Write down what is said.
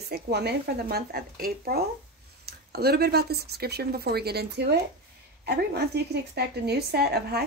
Woman for the month of April. A little bit about the subscription before we get into it. Every month you can expect a new set of high